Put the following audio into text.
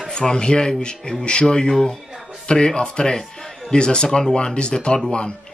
From here, it will show you 3 of 3. This is the second one, this is the third one.